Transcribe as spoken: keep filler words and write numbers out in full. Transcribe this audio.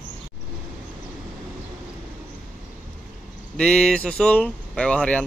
Disusul P W Haryanto.